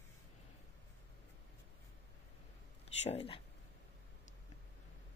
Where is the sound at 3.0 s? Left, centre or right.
Left.